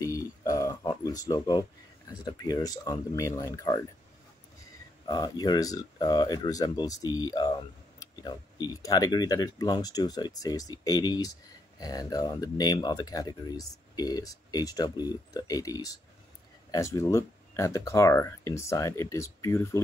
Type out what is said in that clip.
the Hot Wheels logo as it appears on the mainline card. Here is it resembles the the category that it belongs to. So it says the 80s, and the name of the categories is HW the 80s. As we look at the car inside, it is beautifully